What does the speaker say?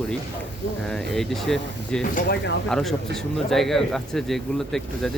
করি। এই দেশের যে আরও সবচেয়ে সুন্দর জায়গা আছে যেগুলোতে একটু যেতে।